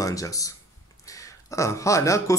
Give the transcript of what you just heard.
Kullanacağız. Hala.